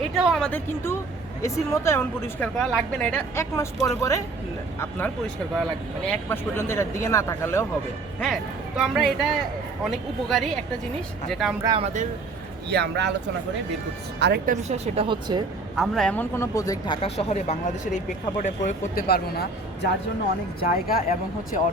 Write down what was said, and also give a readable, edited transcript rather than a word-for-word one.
এটাও আমাদের কিন্তু এসির মতো এমন পরিষ্কার করা লাগবে না, এটা এক মাস পরে পরে আপনার পরিষ্কার করা লাগবে, মানে এক মাস পর্যন্ত এটার দিকে না তাকালেও হবে। হ্যাঁ, তো আমরা এটা অনেক উপকারী একটা জিনিস, যেটা আমরা আমাদের আমরা আলোচনা করে বের করছি। আরেকটা বিষয় সেটা হচ্ছে আমরা এমন কোনো প্রজেক্ট ঢাকা শহরে বাংলাদেশের এই প্রেক্ষাপটে প্রয়োগ করতে পারবো না যার জন্য অনেক জায়গা এবং হচ্ছে।